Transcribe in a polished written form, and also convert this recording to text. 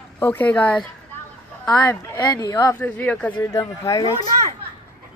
Okay, guys, I'm ending off this video because we're done with pirates. No, not.